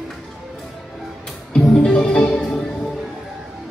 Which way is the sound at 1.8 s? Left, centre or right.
Centre.